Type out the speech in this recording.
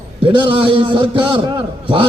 പിണറായി സർക്കാർ.